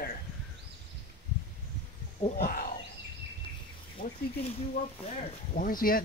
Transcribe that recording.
Wow. What's he gonna do up there? Where is he at?